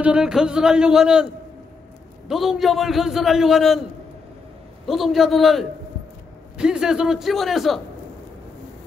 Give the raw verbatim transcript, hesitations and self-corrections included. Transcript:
노조를 건설하려고 하는, 노동조합을 건설하려고 하는 노동자들을 핀셋으로 집어내서.